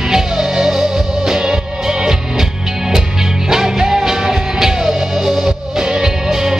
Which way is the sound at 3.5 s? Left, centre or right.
Centre.